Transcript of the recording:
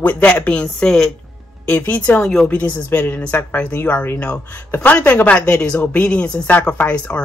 With that being said, if he's telling you obedience is better than the sacrifice, then you already know. The funny thing about that is obedience and sacrifice are